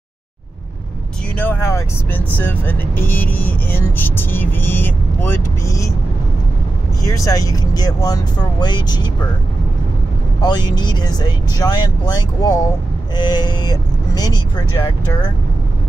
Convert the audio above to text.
Do you know how expensive an 80-inch TV would be? Here's how you can get one for way cheaper. All you need is a giant blank wall, a mini projector,